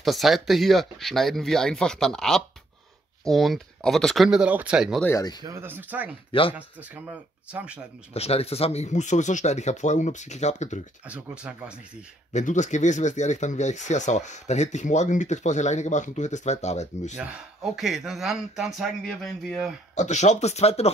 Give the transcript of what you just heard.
Auf der Seite hier schneiden wir einfach dann ab. Aber das können wir dann auch zeigen, oder Erich? Können wir das noch zeigen? Ja. Das kann man zusammenschneiden, muss man. Das schneide ich zusammen. Ich muss sowieso schneiden. Ich habe vorher unabsichtlich abgedrückt. Also Gott sei Dank war es nicht ich. Wenn du das gewesen wärst, Erich, dann wäre ich sehr sauer. Dann hätte ich morgen Mittagspause alleine gemacht und du hättest weiterarbeiten müssen. Ja, okay, dann zeigen wir, wenn wir... Und schraub das zweite noch.